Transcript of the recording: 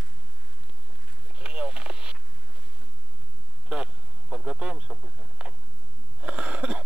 Принял. Сейчас подготовимся быстренько.